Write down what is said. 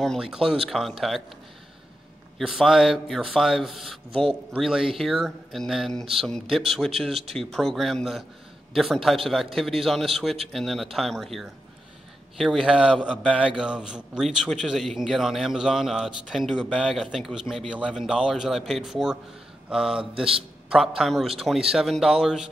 Normally closed contact. Your 5 volt relay here, and then some dip switches to program the different types of activities on this switch, and then a timer here. Here we have a bag of reed switches that you can get on Amazon. It's 10 to a bag. I think it was maybe $11 that I paid for. This prop timer was $27.